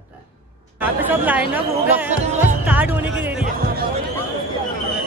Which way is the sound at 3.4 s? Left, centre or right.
Right.